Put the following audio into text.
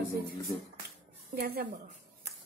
Я забыла.